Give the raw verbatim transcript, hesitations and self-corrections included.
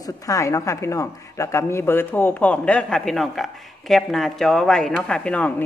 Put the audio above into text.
สุดท้ายเนาะค่ะพี่น้องแล้วก็มีเบอร์โทรพร้อมเด้อค่ะพี่น้องก็แคปหน้าจอไว้เนาะค่ะพี่น้อง